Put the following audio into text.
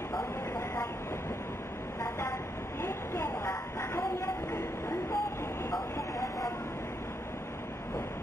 お見せください。また、定期券は分かりやすく運転士にお見せください。